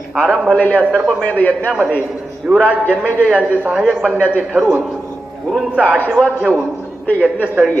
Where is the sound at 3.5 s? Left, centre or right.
Right.